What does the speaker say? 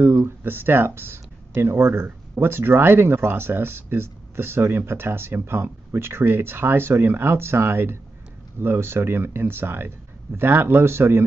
The steps in order. What's driving the process is the sodium-potassium pump, which creates high sodium outside, low sodium inside. That low sodium